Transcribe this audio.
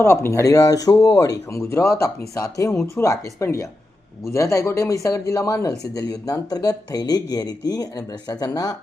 આપ નિહાળી રહ્યા છો અડીખમ ગુજરાત, આપની સાથે હું છું રાકેશ પંડ્યા. ગુજરાત હાઈકોર્ટે મહીસાગર જિલ્લામાં નલ સે જલ યોજના અંતર્ગત થયેલી ગેરરીતિ અને ભ્રષ્ટાચારના